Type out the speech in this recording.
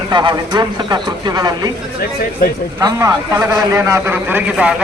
ಇಂತಹ ವಿಧ್ವಂಸಕ ಕೃತ್ಯಗಳಲ್ಲಿ ನಮ್ಮ ಸ್ಥಳಗಳಲ್ಲಿ ಏನಾದರೂ ಜರುಗಿದಾಗ.